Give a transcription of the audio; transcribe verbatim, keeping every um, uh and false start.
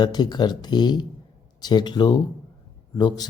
નથી કરતી જેટલું નુકસાન.